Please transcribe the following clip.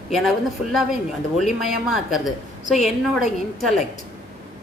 என்னை வந்து ஃபுல்லாகவே அந்த ஒளிமயமாக இருக்கிறது. ஸோ என்னோட இன்டலெக்ட்.